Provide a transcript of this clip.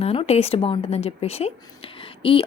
Taste బాగుంటుందని చెప్పేసి. ఈ